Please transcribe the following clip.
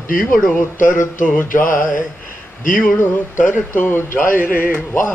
દીવડો તરતો જાય, દીવડો તરતો જાય રે, વાહ.